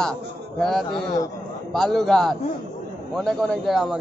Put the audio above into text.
ଫେର୍ ବାଲୁଘାଟ, ଅନେକ ଅନେକ ଜାଗା।